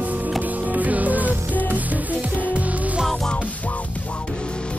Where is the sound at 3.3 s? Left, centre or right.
Left.